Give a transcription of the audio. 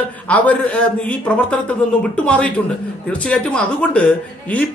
അവർ ഈ പ്രവർത്തനത്തിൽ നിന്നും വിട്ടുമാറിയിട്ടുണ്ട്. തീർച്ചയായിട്ടും അതുകൊണ്ട് ഈ